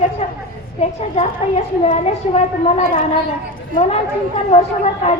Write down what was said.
पेक्षा जास्त यश मिळाल्याशिवाय तुम्हाला राहणार नाही. मनन चिंतन वर्षभर काढ.